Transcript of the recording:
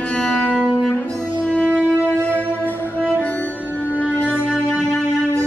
(no speech)